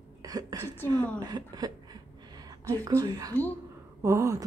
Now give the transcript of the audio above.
찌찌 먹는다. 아이고야. 와.